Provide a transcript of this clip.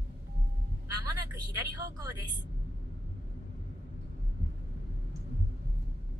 まもなく左方向です。